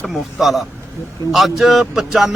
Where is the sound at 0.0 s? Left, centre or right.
Centre.